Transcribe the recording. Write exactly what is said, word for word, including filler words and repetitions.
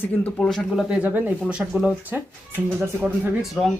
কিন্তু পোলো শার্টগুলো পেয়ে যাবেন। এই পোলো শার্টগুলো হচ্ছে single jersey cotton fabrics, রং।